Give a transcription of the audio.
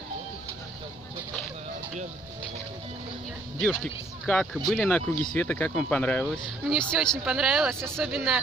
Девушки, как были на Круге света, как вам понравилось? Мне все очень понравилось, особенно